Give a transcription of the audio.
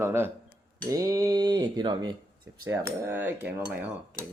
น้องเด้อ นี่พี่น้องนี่แซ่บๆ เอ้ย แกงหน่อไม้เฮา แกง